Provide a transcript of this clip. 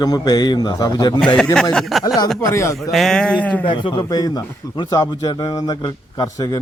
നമ്മൾ പേ ചെയ്യുന്ന സാബു ചേട്ടൻ ധൈര്യമായി, അല്ല അത് പറയാം, GST tax ഒക്കെ പേ ചെയ്യുന്ന നമ്മൾ സാബു ചേട്ടൻ എന്ന കർഷകൻ.